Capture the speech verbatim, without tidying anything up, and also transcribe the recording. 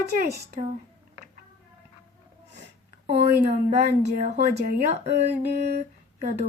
Hoca işte o. Aynen, bence hoca ya öldü ya da.